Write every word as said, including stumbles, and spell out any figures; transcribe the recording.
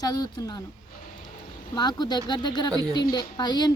చదువుతున్నాను. మాకు దగ్గర దగ్గర ఫిఫ్టీన్ డే పదిహేను.